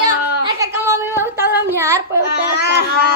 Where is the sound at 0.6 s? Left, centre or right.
Centre.